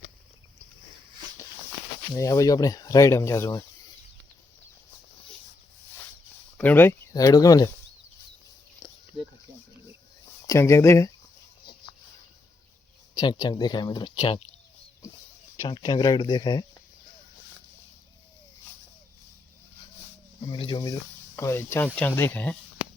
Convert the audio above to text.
ને આ બાજુ આપણે રાઈડ આમ જાશું. પ્રવીણભાઈ, રાઈડો કેમ છે? ક્યાંક ક્યાંક દેખાય, ચાંક ચાંક દેખાય મિત્રો, ચાંક ચાંક ચાંક રાઈડો દેખાય. મિત્રો, જો મિત્રો, હવે ચાંક ચાંક દેખાય.